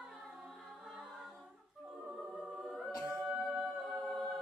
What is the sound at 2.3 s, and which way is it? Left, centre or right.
A capella, centre.